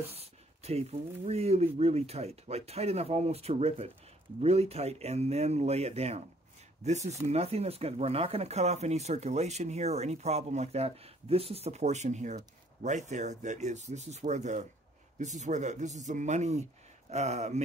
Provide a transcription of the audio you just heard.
Tape really, really tight, like tight enough almost to rip it, really tight, and then lay it down. This is nothing that's going to, we're not going to cut off any circulation here or any problem like that. This is the portion here, right there, that is, this is the money.